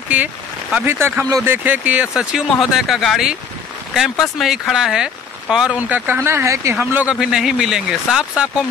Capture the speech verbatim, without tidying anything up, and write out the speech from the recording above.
कि अभी तक हम लोग देखे कि सचिव महोदय का गाड़ी कैंपस में ही खड़ा है और उनका कहना है कि हम लोग अभी नहीं मिलेंगे। साफ साफ वो।